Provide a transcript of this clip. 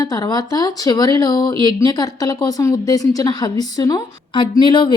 తర్వాత చివరిలో యజ్ఞకర్తల కోసం ఉద్దేశించిన హవిస్సును అగ్నిలో.